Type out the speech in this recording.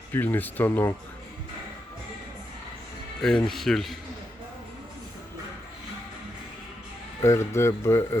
Пильный станок Энхель РДБ.